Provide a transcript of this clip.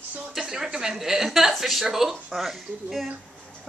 Definitely recommend it, that's for sure. Alright. Yeah.